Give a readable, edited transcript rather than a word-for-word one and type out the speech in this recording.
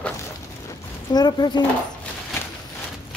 Little perfumes.